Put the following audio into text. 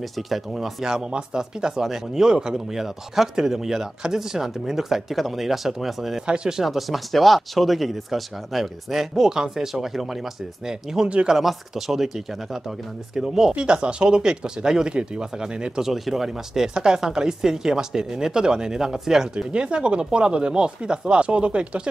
していきたいと思います。いやー、もうマスタースピタスはね、もう匂いを嗅ぐのも嫌だと、カクテルでも嫌だ、果実酒なんてめんどくさいっていう方もね、いらっしゃると思いますのでね、最終手段としましては消毒液で使うしかないわけですね。某感染症が広まりましてですね、日本中からマスクと消毒液がなくなったわけなんですけども、スピリタスは消毒液として代用できるという噂がね、ネット上で広がりまして、酒屋さんから一斉に消えまして、ネットではね、値段がつり上がるという。原産国のポーランドでもスピタスは消毒液として